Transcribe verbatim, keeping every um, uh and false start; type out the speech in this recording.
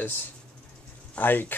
I.